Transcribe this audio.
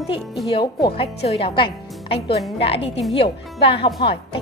Thị hiếu của khách chơi đào cảnh, anh Tuấn đã đi tìm hiểu và học hỏi cách.